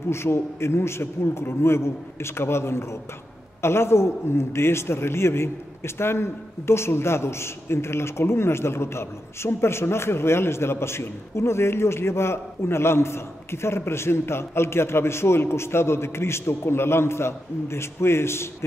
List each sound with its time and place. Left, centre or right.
0.1 s a man's voice: left